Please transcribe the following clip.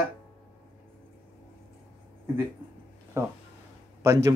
ഇത് കേട്ടോ, പഞ്ചും.